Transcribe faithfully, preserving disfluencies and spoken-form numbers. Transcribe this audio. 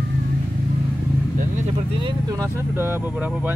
Dan ini seperti ini, ini tunasnya sudah beberapa banyak.